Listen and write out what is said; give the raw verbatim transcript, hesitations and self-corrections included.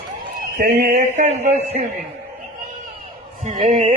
त्यांनी एकच बस ठेवली की त्यांनी.